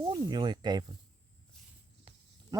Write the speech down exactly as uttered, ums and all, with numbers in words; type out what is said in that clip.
นอยู่ไกลๆพุ่น